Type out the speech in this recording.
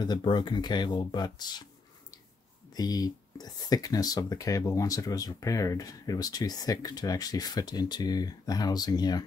The broken cable, but the thickness of the cable, once it was repaired, it was too thick to actually fit into the housing here.